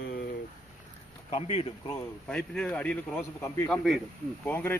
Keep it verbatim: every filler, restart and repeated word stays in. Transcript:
കമ്പിയിടും, പൈപ്പിന്റെ അടിയിൽ ക്രോസ് കമ്പി കമ്പിയിടും. കോൺക്രീറ്റ്.